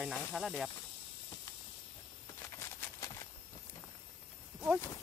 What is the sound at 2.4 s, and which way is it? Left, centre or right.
Clip-clop, centre.